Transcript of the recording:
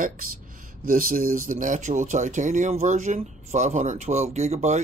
This is the natural titanium version, 512 GB.